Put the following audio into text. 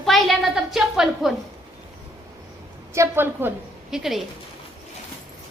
पहिल्यांदा तर चप्पल खोल, चप्पल खोल इकडे ये.